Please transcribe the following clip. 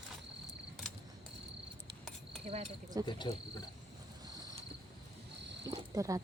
ठेवायचं तिकडे. ते ठेव इकडं. तर.